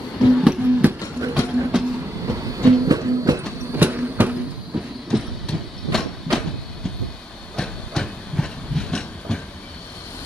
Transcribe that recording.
(no speech)